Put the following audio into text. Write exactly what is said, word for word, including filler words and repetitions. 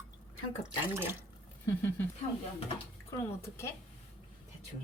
한 컵 당겨. 태운 게 없네. 그럼 어떡해? 대충.